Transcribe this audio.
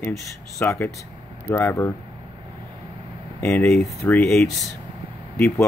Inch socket driver and a 3/8 deep well.